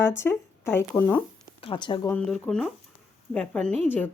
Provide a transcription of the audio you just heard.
আছে, তাই কোনো কাঁচা গন্ধর কোনো ব্যাপার নেই। যেহেতু।